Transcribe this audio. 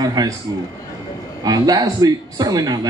High School. Lastly, certainly not